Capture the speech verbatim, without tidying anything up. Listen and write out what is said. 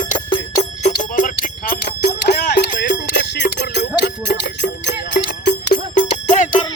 সাধু বাবার ঠিকানা, একটু বেশি করলেও কাজ করে ষোলো আনা। ওরে তার।